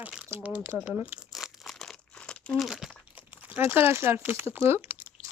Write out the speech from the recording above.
Bunun tadını. Arkadaşlar, fıstıklı.